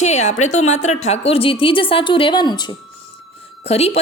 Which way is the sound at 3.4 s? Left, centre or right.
Left.